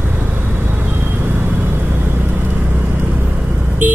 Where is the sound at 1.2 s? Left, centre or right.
Right.